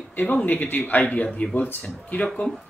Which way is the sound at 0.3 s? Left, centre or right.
Left.